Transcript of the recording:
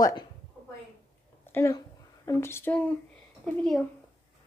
What? I know. I'm just doing the video.